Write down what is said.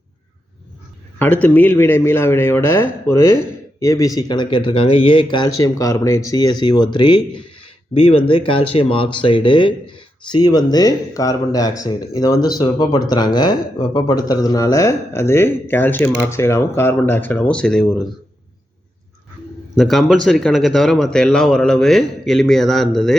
அடுத்து மீள் வினை மீளா வினையோட ஒரு ஏபிசி கணக்கு கேட்டிருக்காங்க. A calcium carbonate CaCO3, B வந்து calcium oxide, C வந்து கார்பன் டை ஆக்சைடு. இதை வந்து வெப்பப்படுத்துகிறாங்க. வெப்பப்படுத்துறதுனால அது கால்சியம் ஆக்சைடாகவும் கார்பன் டை ஆக்சைடாகவும் சிதைவுறுது. இந்த கம்பல்சரி கணக்கை தவிர மற்ற எல்லாம் ஓரளவு எளிமையாக தான் இருந்தது.